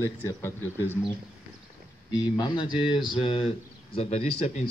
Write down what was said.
Lekcja patriotyzmu i mam nadzieję, że za 25